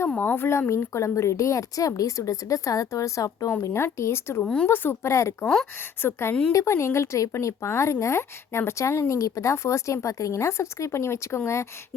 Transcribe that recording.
மாவுளா மீன் குழம்பு ரெடி ஆயிடுச்சு. அப்படியே சுட சுட சாதத்தோடு சாப்பிட்டோம் அப்படின்னா டேஸ்ட் ரொம்ப சூப்பராக இருக்கும். ஸோ கண்டிப்பாக நீங்கள் ட்ரை பண்ணி பாருங்கள். நம்ம சேனல் நீங்கள் இப்போ தான் ஃபர்ஸ்ட் டைம் பார்க்குறீங்கன்னா சப்ஸ்கிரைப் பண்ணி வச்சுக்கோங்க.